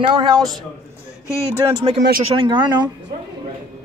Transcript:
In our house, he didn't make a mess of Garno.